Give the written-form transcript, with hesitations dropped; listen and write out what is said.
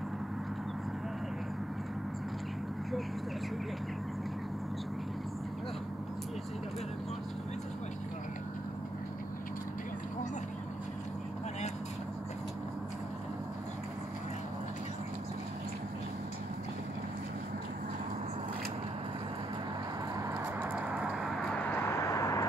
See that there? Shop just at the side here. See the side of where the Monster Tomatoes went. You got the corner. And there.